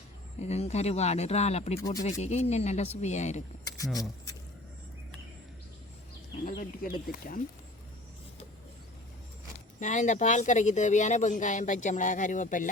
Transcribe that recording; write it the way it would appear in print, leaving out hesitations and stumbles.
இது கருவாடு இறால் அப்படி போட்டு வைக்க இன்னும் நல்ல சுவையாக இருக்கும். நாங்கள் வெட்டி எடுத்துட்டோம். நான் இந்த பால் கறிக்கு தேவையான வெங்காயம், பச்சை மிளகாய், கருவேப்பிலை.